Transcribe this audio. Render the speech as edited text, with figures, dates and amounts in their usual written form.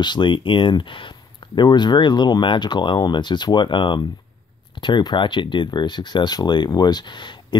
Loosely in. There was very little magical elements. It's what Terry Pratchett did very successfully was.